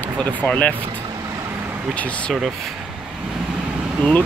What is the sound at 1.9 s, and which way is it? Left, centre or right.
Speech, left.